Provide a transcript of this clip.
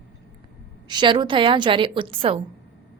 શરૂ થયા, જ્યારે ઉત્સવ.